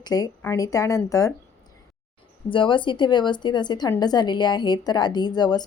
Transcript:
आणि त्यानंतर जवस इथे व्यवस्थित असे थंड झालेले आहेत, तर आधी जवस.